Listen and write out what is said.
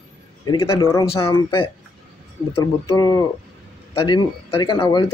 Ini kita dorong sampai betul-betul tadi kan awal itu.